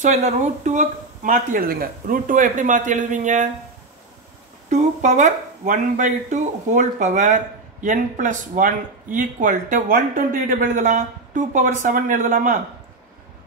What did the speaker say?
So இந்த root டூவை மாற்றி எழுதுங்க. ரூட் டூவை எப்படி மாற்றி எழுதுவீங்க? 2 power 1 by 2 whole power n plus 1 equal to 128 எப்படி எழுதலாம்? 2 பவர் 7 எழுதலாமா?